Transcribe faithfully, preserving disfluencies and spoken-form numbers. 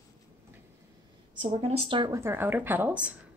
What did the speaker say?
So we're gonna start with our outer petals.